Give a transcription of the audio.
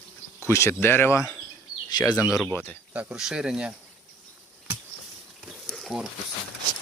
Куча дерева. Зараз йдемо до роботи. Так, розширення корпусу.